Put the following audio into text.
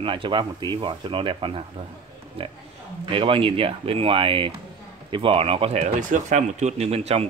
Lại cho bác một tí vỏ cho nó đẹp hoàn hảo thôi. Đấy. Đấy các bác nhìn nhá, bên ngoài cái vỏ nó có thể hơi xước sát một chút nhưng bên trong.